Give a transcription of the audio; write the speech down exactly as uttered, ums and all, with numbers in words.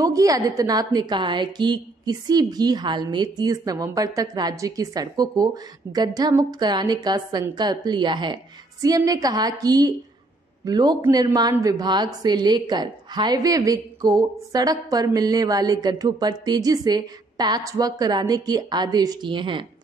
योगी आदित्यनाथ ने कहा है कि किसी भी हाल में तीस नवंबर तक राज्य की सड़कों को गड्ढा मुक्त कराने का संकल्प लिया है। सीएम ने कहा कि लोक निर्माण विभाग से लेकर हाईवे विंग को सड़क पर मिलने वाले गड्ढों पर तेजी से पैच वर्क कराने के आदेश दिए हैं।